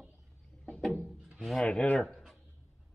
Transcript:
All right, hit her.